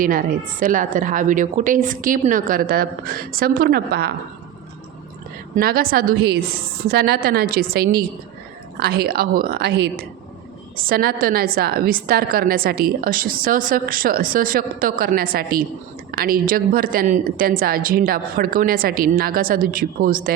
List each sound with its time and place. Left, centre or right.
0.0 s a woman's voice: right
5.5 s a woman's voice: right